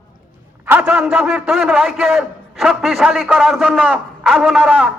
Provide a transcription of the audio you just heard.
হাসান জাফির তুহিন ভাইকে শক্তিশালী করার জন্য আপনারা।